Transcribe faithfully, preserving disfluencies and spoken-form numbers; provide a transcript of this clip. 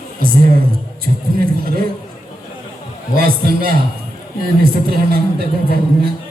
అసలు చెప్పుకునేది కాదు. వాస్తవంగా నేను ఈ స్థితిలో ఉన్నానంటే గోపాలన్న.